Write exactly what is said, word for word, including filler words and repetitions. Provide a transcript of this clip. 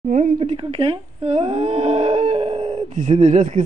Ouais, mon petit coquin. Ah, tu sais déjà ce que